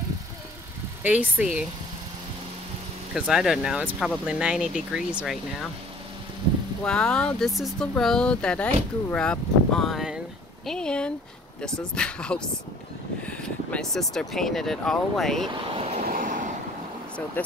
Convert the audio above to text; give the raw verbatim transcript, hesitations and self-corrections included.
A C. 'Cause I don't know, it's probably ninety degrees right now. Well, this is the road that I grew up on, and this is the house. My sister painted it all white. So this